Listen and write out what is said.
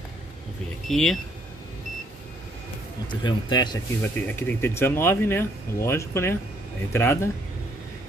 Vamos ver aqui. Vamos ver um teste aqui, aqui tem que ter 19, né? Lógico, né? A entrada.